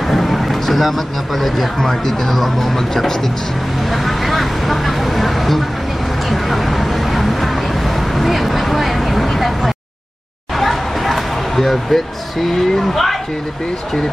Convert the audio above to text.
Salamat nga pala, Jeff Marty, tinuruan mo akong mag-chopsticks. We have vetsin, chili paste, chili.